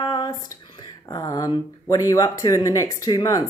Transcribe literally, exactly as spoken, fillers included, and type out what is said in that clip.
Um, what are you up to in the next two months?